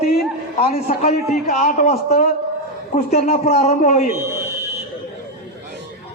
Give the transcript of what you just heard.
आणि सकाळी ठीक 8 वाजता कुस्त्यांना प्रारंभ होईल.